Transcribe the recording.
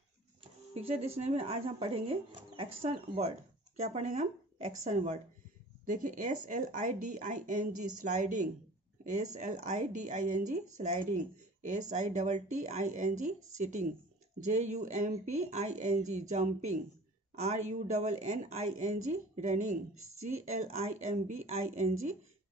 Picture dictionary में आज हम पढ़ेंगे एक्शन वर्ड। क्या पढ़ेंगे हम? Action word. देखिए, SLIDING sliding, SLIDING sliding, SITTING sitting, JUMPING jumping, RUNNING running, CLIMBING।